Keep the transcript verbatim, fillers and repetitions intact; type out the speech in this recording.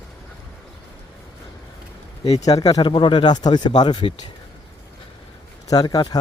এই চার কাঠার প্লটের রাস্তা হয়েছে বারো ফিট। চার কাঠা।